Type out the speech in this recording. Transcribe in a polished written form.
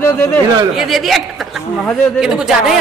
ये दे दिया। ये तो कुछ ज्यादा ही।